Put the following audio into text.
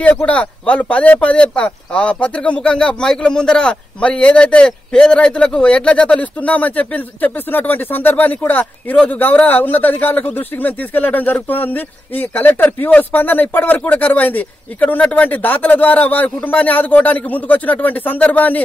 కూడా వాళ్ళు పదే పదే పత్రిక ముఖంగా మైకుల ముందర మరి ఏదైతే పేద రైతులకు ఎడ్ల జతలు ఇస్తున్నామని చెప్పిస్తున్నటువంటి సందర్భాన్ని కూడా ఈ రోజు గౌరవ ఉన్నతాధికారులకు దృష్టికి మేము తీసుకెళ్లడం జరుగుతుంది. ఈ కలెక్టర్ పిఓ స్పందన ఇప్పటి వరకు కూడా కరువైంది. ఇక్కడ ఉన్నటువంటి దాతల ద్వారా వారి కుటుంబాన్ని ఆదుకోవడానికి ముందుకొచ్చినటువంటి సందర్భాన్ని.